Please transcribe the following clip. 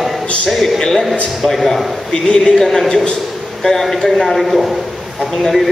Saved, elect by God. Pinili ka ng Diyos. Kaya ika'y narito. At nung naririnig